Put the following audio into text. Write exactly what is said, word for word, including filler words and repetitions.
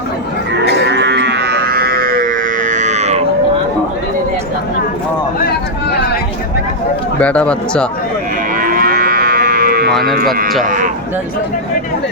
বেটা বাচ্চা, মানের বাচ্চা।